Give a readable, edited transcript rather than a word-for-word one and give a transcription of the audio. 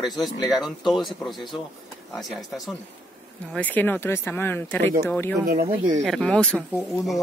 Por eso desplegaron todo ese proceso hacia esta zona. No, es que nosotros estamos en un territorio hermoso.